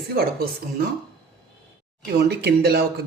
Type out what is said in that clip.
వడపోసుకుందాం. ఇదిగోండి, కిందలా ఒక